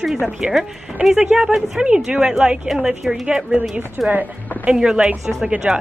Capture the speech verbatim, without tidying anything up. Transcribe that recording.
Trees up here. And he's like, yeah, by the time you do it, like, and live here, you get really used to it and your legs just like adjust.